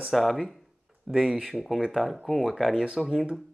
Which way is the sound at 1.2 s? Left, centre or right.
Centre.